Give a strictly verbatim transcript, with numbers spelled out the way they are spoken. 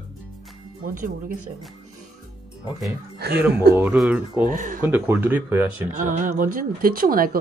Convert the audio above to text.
뭔지 모르겠어요. 오케이. 이름 모르고 근데 gold leaf야 심지어. 아, 뭔지는 대충은 알 것.